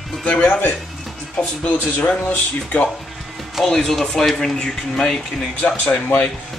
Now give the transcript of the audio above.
But there we have it. The possibilities are endless. You've got all these other flavourings you can make in the exact same way.